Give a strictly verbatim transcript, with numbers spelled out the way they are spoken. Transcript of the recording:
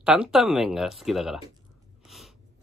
担々麺が好きだから。